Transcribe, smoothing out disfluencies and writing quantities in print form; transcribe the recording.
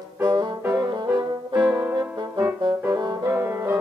(no speech)